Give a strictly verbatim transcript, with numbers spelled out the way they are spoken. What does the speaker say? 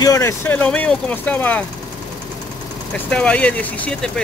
Es lo mismo como estaba, estaba ahí en diecisiete.